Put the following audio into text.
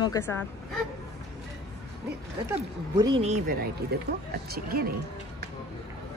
के साथ। नहीं, मतलब बुरी नहीं वैरायटी, देखो अच्छी, ये नहीं।